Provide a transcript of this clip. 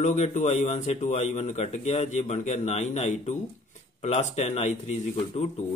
लोगे 2I1 से 2I1 cut गया, ये बन गया 9I2 plus 10I3 is equal to 2।